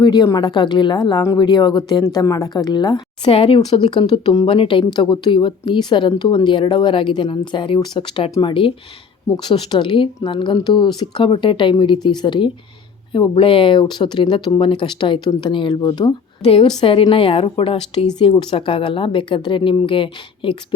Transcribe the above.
Video ಮಾಡೋಕ್ಕಾಗಲಿಲ್ಲ, long video ಆಗುತ್ತೆ ಅಂತ ಮಾಡೋಕ್ಕಾಗಲಿಲ್ಲ. ಸ್ಯಾರಿ ಉಡ್ಸೋದಕ್ಕಂತೂ ತುಂಬಾ ಟೈಮ್ ತಗೋತು. ಇವತ್ತು ಈ ಸರಂತೂ ಒಂದು 2 ಅವರ್ ಆಗಿದೆ ನಾನು ಸ್ಯಾರಿ ಉಡ್ಸೋಕ್ಕೆ ಸ್ಟಾರ್ಟ್ ಮಾಡಿ ಮುಗಿಸೋಷ್ಟರಲ್ಲಿ. ನನಗಂತೂ ಸಿಕ್ಕಾಪಟ್ಟೆ ಟೈಮ್ ಹಿಡೀತು ಈ ಸರಿ. ಒಬ್ಬಳೇ ಉಡ್ಸೋದ್ರಿಂದ ತುಂಬಾ ಕಷ್ಟ ಆಯಿತು ಅಂತಲೇ ಹೇಳ್ಬೋದು. ದೇವ್ರ ಸ್ಯಾರಿನ ಯಾರೂ ಕೂಡ ಅಷ್ಟು ಈಸಿಯಾಗಿ ಉಡ್ಸೋಕ್ಕಾಗಲ್ಲ. ಬೇಕಾದರೆ ನಿಮಗೆ.